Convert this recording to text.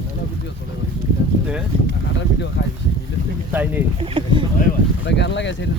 Video চলে ভাই। হ্যাঁ? হাঁটার ভিডিও খাই বেশি। তাই নেই। ওটা গান লাগাইছে।